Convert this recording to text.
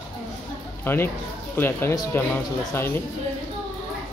Oh, ini kelihatannya sudah mau selesai ini.